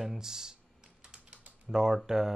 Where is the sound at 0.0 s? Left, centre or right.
Centre.